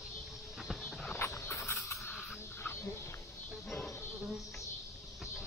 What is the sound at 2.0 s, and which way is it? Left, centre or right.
Crow, left.